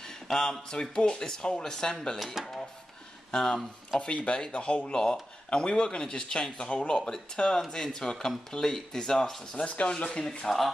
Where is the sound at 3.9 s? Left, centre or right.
Left; by 9.4 s centre.